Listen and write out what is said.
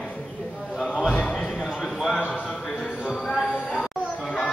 Dann haben wir die Meetingen alle vorher schon gesagt, jetzt.